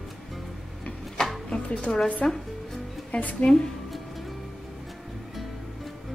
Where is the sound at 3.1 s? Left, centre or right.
Left.